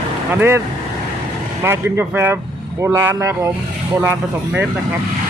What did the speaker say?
อันนี้ มากินกาแฟโบราณนะครับผมโบราณผสมเนสนะครับ